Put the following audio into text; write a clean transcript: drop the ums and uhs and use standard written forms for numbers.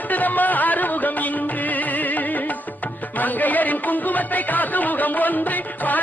ஆறுமுகம் இங்கு. மங்கையரின் குங்குமத்தை காக்கும் முகம் ஒன்று.